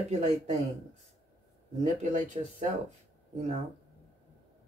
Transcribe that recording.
Manipulate things. Manipulate yourself, you know.